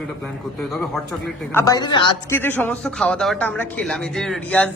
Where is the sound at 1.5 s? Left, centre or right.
Centre.